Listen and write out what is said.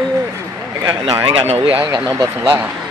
No, I ain't got no weed. I ain't got nothing but some loud.